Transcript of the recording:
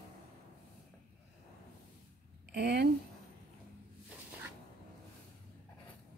And.